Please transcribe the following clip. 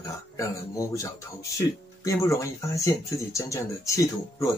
达，让人摸不着头绪，并不容易发现自己真正的企图。若。